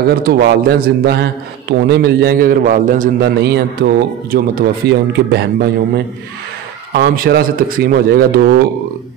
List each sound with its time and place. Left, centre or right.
0.0 s a man's voice: right